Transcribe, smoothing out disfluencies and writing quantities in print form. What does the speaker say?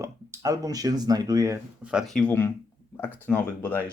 Album się znajduje w archiwum akt nowych bodajże.